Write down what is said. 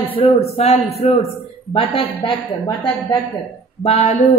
Fruits, फल, fruits. बतख, duck, बतख, डक। बालू।